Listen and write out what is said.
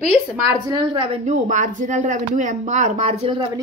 Marginal revenue, marginal revenue MR, marginal revenue.